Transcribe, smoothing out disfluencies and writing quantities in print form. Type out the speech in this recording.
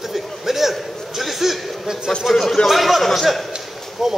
Menjëherë, gjeli syt. Passe-moi le genou derrière.